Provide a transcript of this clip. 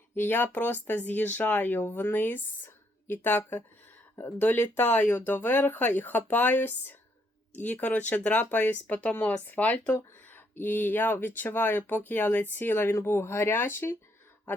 І я просто з'їжджаю вниз і так долітаю до верха і хапаюсь, і, коротше, драпаюсь по тому асфальту. І я відчуваю, поки я летіла, він був гарячий. А